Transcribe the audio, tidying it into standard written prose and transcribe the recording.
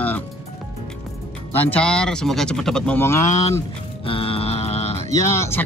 Lancar, semoga cepat dapat momongan. Ya.